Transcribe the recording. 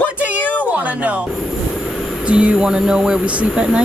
What do you want to know? Do you want to know where we sleep at night?